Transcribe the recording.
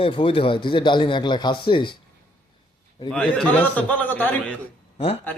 ফুইতে হয়, তুই যে ডালিম একলা খাচ্ছিস, এটা কি ঠিক আছে? হ্যাঁ।